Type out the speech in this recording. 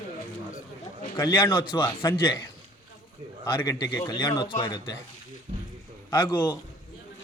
ಕಲ್ಯಾಣೋತ್ಸವ ಸಂಜೆ 6 ಗಂಟೆಗೆ ಕಲ್ಯಾಣೋತ್ಸವ ಇರುತ್ತೆ. ಹಾಗೂ.